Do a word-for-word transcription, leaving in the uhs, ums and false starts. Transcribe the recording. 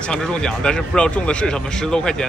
强制中奖，但是不知道中的是什么，十多块钱。